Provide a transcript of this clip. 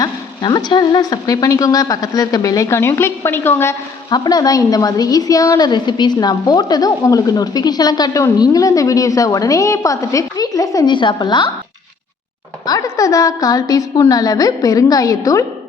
நம்ம சேனலை சப்ஸ்கிரைப் பண்ணிக்கோங்க. பக்கத்தில் இருக்க பெல் ஐக்கானையும் கிளிக் பண்ணிக்கோங்க. அப்படின்னா தான் இந்த மாதிரி ஈஸியான ரெசிபிஸ் நான் போட்டதும் உங்களுக்கு நோட்டிஃபிகேஷன்லாம் காட்டும். நீங்களும் இந்த வீடியோஸை உடனே பார்த்துட்டு வீட்டில் செஞ்சு சாப்பிட்லாம். அடுத்ததாக 1/4 டீஸ்பூன் அளவு பெருங்காயத்தூள்.